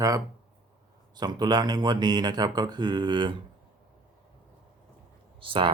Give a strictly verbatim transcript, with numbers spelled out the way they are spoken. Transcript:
ครับ สองตัวล่างในงวดนี้นะครับก็คือ